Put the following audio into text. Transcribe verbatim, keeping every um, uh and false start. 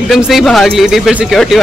एकदम से ही भाग ली थी फिर सिक्योरिटी।